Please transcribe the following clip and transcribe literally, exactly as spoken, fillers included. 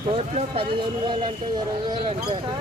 కోర్టులో పదిహేను వేలు అంటే, ఇరవై వేలు అంటే.